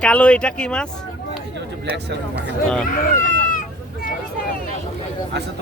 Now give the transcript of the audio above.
কালো এটা কি মাছ? এটা হচ্ছে ব্ল্যাক স্যালমন।